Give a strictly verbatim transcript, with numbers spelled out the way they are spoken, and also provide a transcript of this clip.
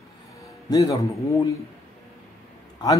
نقدر نقول.